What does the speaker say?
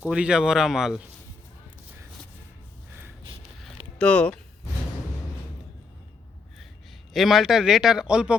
কলিজা ভরা মাল। তো এই মালটার রেট আর অল্প।